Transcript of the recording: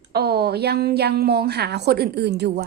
ยังมองหาคนอื่นๆอยู่อะ